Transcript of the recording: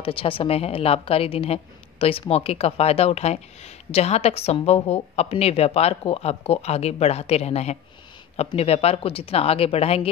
अच्छा समय है, लाभकारी दिन है, तो इस मौके का फ़ायदा उठाएं। जहां तक संभव हो अपने व्यापार को आपको आगे बढ़ाते रहना है। अपने व्यापार को जितना आगे बढ़ाएंगे।